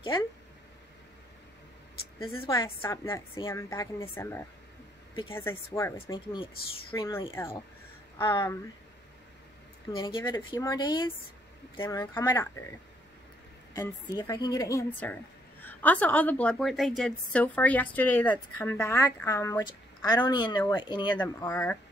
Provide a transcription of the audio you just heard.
Again, this is why I stopped Nexium back in December, because I swore it was making me extremely ill. I'm going to give it a few more days, then I'm going to call my doctor and see if I can get an answer. Also, all the blood work they did so far yesterday that's come back, which I don't even know what any of them are.